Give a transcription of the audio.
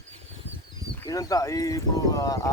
ఇదంతా ఇప్పుడు.